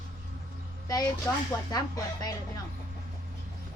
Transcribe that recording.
ใส่สองขวดสามขวดไปเลยพี่น้อง